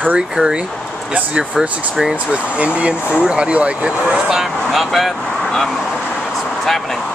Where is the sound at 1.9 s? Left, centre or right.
Centre.